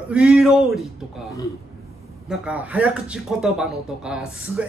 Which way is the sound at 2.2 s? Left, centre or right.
Centre.